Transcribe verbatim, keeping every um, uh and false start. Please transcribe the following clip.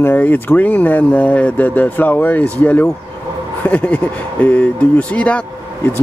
Uh, it's green and uh, the, the flower is yellow. Uh, do you see that? It's